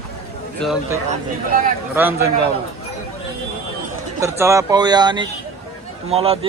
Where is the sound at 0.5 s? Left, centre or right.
Centre.